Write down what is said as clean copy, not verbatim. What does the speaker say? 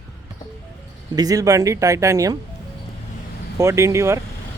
Diesel Bandi, titanium, Ford endeavour.